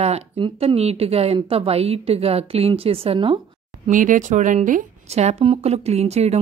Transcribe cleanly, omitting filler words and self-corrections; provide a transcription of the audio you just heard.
ఎంత నీట్గా ఎంత వైట్గా క్లీన్ చేశానో మీరే చూడండి. చేప ముక్కలు క్లీన్ చేయడం.